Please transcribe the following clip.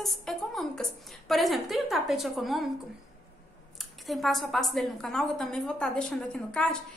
Econômicas. Por exemplo, tem um tapete econômico, que tem passo a passo dele no canal, que eu também vou estar deixando aqui no card.